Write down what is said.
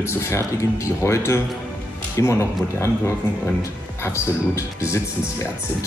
Zu fertigen, die heute immer noch modern wirken und absolut besitzenswert sind.